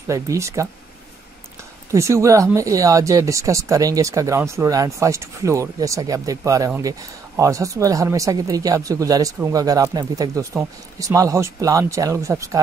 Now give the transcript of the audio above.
By 20 का। तो इसी ऊपर हम आज डिस्कस करेंगे इसका ground floor and first floor, जैसा कि आप देख पा रहे होंगे। और सबसे पहले हमेशा के तरीके आपसे गुजारिश करूंगा, अगर आपने अभी तक दोस्तों small house plan channel को सब्सक्राइब